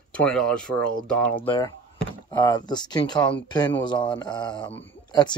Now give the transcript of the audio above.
$20 for old Donald there. This King Kong pin was on Etsy.